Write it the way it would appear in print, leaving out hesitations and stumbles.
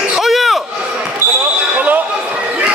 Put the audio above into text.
Oh yeah! Pull up, pull up.